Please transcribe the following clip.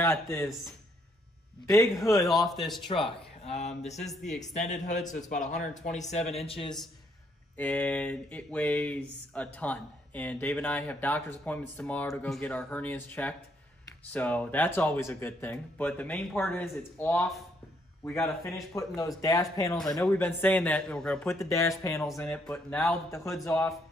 Got this big hood off this truck. This is the extended hood, so it's about 127 inches and it weighs a ton. And Dave and I have doctor's appointments tomorrow to go get our hernias checked. So that's always a good thing. But the main part is it's off. We got to finish putting those dash panels. I know we've been saying that we're going to put the dash panels in it, but now that the hood's off,